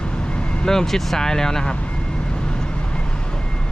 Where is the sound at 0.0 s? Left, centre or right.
Left.